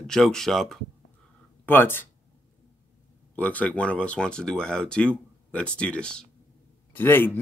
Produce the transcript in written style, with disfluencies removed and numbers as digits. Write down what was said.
Joke shop, but looks like one of us wants to do a how-to. Let's do this. Today,